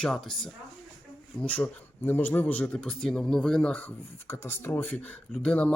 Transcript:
Тому що неможливо жити постійно в новинах, в катастрофі. Людина